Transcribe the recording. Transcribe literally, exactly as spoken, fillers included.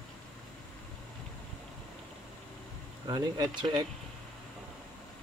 Running at three x.